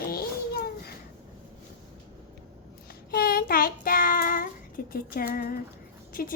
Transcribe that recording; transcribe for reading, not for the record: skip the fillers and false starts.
해, 다 했다. 짜짜짜.